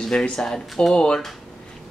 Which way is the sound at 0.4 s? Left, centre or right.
Centre.